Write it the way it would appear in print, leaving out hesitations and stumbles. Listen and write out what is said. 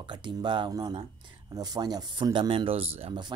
Katimba, unaona, amefanya fundamentals, amefanya.